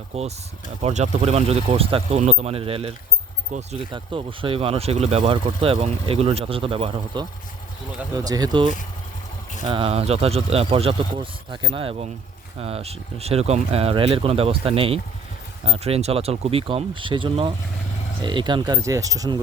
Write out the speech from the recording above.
Coach, পর্যাপ্ত পরিমাণ যদি কোচ থাকতো, উন্নত মানের রেলের কোচ যদি থাকতো, অবশ্যই মানুষ এগুলো ব্যবহার করতো এবং এগুলোর যথাযথ ব্যবহার হতো। তো যেহেতু যথাযথ পর্যাপ্ত কোচ থাকে না এবং সেরকম রেলের কোনো ব্যবস্থা নেই, ট্রেন চলাচল খুবই কম, সেই জন্য এখানকার যে স্টেশনগুলো।